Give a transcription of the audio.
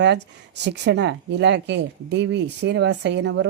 ಶಿಕ್ಷಣ ಇಲಾಖೆ ಡಿವಿ ಶ್ರೀನಿವಾಸಯ್ಯನವರು.